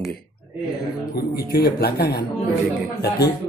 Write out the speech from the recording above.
Nggih. Ijo ya belakangan. Nggih. Jadi.